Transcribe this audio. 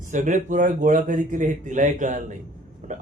सगळे पुरावे गोळा कधी केले हे तिलाही कळालं नाही. पण.